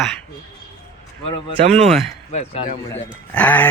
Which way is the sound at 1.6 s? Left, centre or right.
Right.